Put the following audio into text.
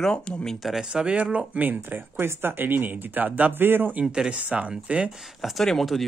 Non mi interessa averlo, mentre questa è l'inedita, davvero interessante. La storia è molto divertente.